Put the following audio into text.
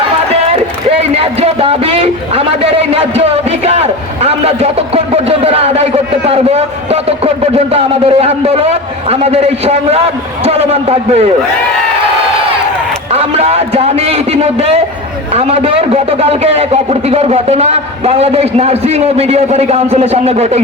আমাদের এই ন্যায্য দাবি, আমাদের এই ন্যায্য অধিকার আমরা যতক্ষণ পর্যন্ত না আদায় করতে পারবো, ততক্ষণ পর্যন্ত আমাদের এই আন্দোলন, আমাদের এই সংগ্রাম চলমান থাকবে। আমরা জানি ইতিমধ্যে আমাদের গতকালকে এক অপ্রীতিকর ঘটনা বাংলাদেশ নার্সিং ও মিডওয়াইফারি কাউন্সিলের সামনে ঘটে।